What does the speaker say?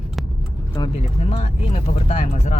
Автомобілів нема, і ми повертаємо зразу.